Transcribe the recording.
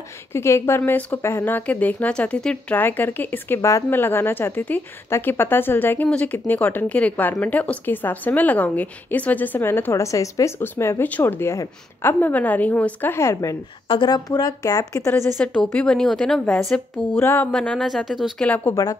क्योंकि एक बार मैं इसको पहना के देखना चाहती थी, ट्राई करके इसके बाद मैं लगाना चाहती थी, ताकि पता चल जाए कि मुझे कितनी कॉटन की रिक्वायरमेंट है, उसके हिसाब से मैं लगाऊंगी। इस वजह से मैंने थोड़ा सा स्पेस उसमें अभी छोड़ दिया है। अब मैं बना रही हूँ इसका हेयर बैंड। अगर आप पूरा कैप की तरह जैसे टोपी बनी होती है ना, वैसे पूरा आप बनाना चाहते हैं तो उसके लिए आपको बड़ा